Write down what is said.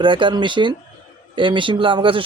Breaker machine. এই মেশিনগুলো আমার কাছে।